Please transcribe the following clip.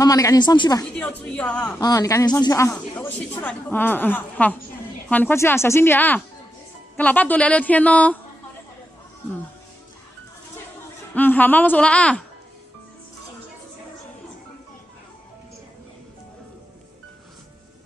妈妈，你赶紧上去吧。一定要注意啊！嗯，你赶紧上去啊。那我先去了，你。嗯嗯，好，好，你快去啊，小心点啊，跟老爸多聊聊天哦。嗯，好，妈妈走了啊。